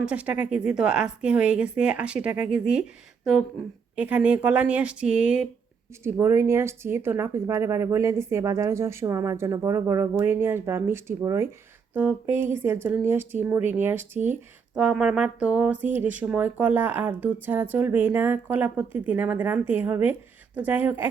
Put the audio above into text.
50 টাকা কেজি, তো আজকে হয়ে গেছে 80 টাকা কেজি। তো এখানে কলা নিয়ে আসছি, মিষ্টি বড়ই নিয়ে আসছি। তো নাফিস বারে বারে বলে দিছে বাজারে যাওয়ার সময় আমার জন্য বড় বড় বড়ি নিয়ে আসবা, মিষ্টি বড়ই। তো পেয়ে গেছি, এর জন্য নিয়ে আসছি, মুড়ি নিয়ে আসছি। তো আমার মার তো সিহিরের সময় কলা আর দুধ ছাড়া চলবেই না, কলা প্রতিদিন আমাদের আনতেই হবে। তো যাই হোক।